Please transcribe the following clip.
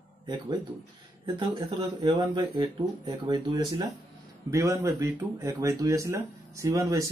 1/2। ଏଥର A1 by A2 1/2 ଆସିଲା, B1 by B2 1/2 ଆସିଲା, C1 by